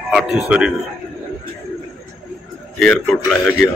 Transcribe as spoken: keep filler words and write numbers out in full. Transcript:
पार्थिव शरीर एयरपोर्ट लाया गया।